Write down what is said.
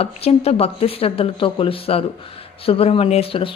అత్యంత భక్తి శ్రద్ధలతో కొలుస్తారు. సుబ్రహ్మణ్యేశ్వర.